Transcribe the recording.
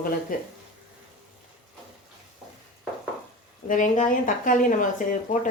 உங்களுக்கு. இந்த வெங்காயம் தக்காளி நம்ம போட்ட.